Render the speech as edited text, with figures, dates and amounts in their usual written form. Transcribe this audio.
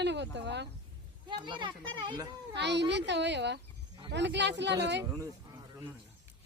పోతావా? ఇల్లు పోయావా? రెండు గ్లాసులలో పోయి.